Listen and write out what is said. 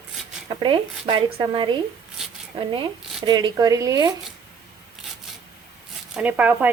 આપણે બારીક સમારી અને રેડી કરી લઈએ. અને પાવભાજી.